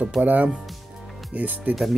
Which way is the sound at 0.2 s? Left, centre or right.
Right.